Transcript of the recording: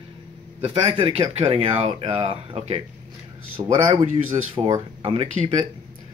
The fact that it kept cutting out, okay, so what I would use this for, I'm going to keep it.